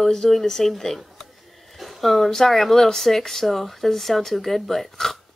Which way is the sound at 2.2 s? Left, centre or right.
Centre.